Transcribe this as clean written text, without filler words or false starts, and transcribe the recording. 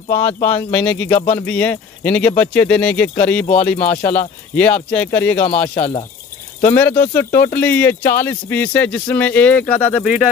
5-5 महीने की गब्बन भी हैं, यानी कि बच्चे देने के करीब वाली माशाल्लाह। ये आप चेक करिएगा माशाल्लाह। तो मेरे दोस्तों टोटली ये 40 पीस है, जिसमें एक अदद ब्रीडर।